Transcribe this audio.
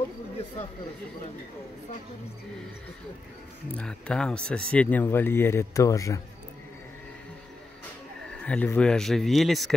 А там в соседнем вольере тоже львы оживились.